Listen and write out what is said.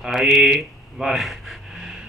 Ahí, vale.